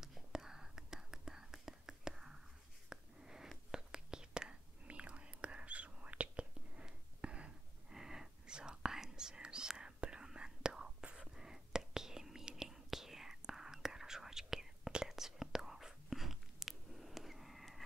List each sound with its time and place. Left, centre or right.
0.0 s whispering: centre
2.9 s a sound: centre
3.7 s whispering: centre
7.9 s whispering: centre